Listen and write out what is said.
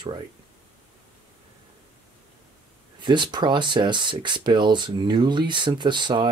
Right. This process expels newly synthesized